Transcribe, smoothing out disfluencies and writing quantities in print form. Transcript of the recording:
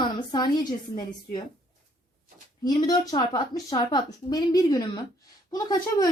Zamanımı saniye cinsinden istiyor. 24 çarpı 60 çarpı 60. Bu benim bir günüm mü? Bunu kaça